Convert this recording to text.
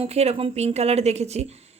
মুখে এরকম pink colour দেখেছি।